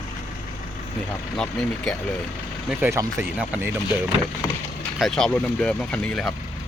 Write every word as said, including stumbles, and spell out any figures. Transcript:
นี่ครับน็อตไม่มีแกะเลย ไม่เคยทำสีนะคันนี้เดิมๆเลย ใครชอบรถเดิมๆต้องคันนี้เลยครับ